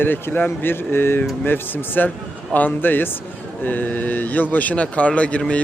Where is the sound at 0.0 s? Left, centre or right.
Left.